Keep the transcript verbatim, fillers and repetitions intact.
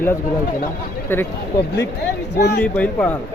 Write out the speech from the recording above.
पहिलाच गुलाल केला. तरी पब्लिक बोलली बैल पळाला.